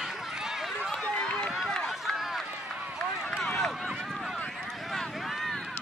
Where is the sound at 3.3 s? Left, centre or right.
Centre.